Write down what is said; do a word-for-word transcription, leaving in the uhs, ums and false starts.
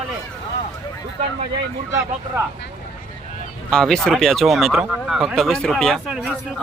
દુકાનમાં જાય મુર્ગા બકરા. આ વીસ રૂપિયા જુઓ મિત્રો, ફક્ત વીસ રૂપિયા. વાસણ વીસ.